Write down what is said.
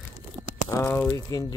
All we can do.